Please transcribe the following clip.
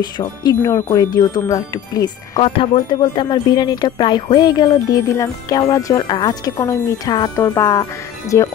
সব ইগনোর করে দিও তোমরা একটু প্লিজ। কথা বলতে বলতে আমার বিরিয়ানিটা প্রায় হয়ে গেল, দিয়ে দিলাম কেওড়া জল। আর আজকে কোনো মিঠা আতর বা যে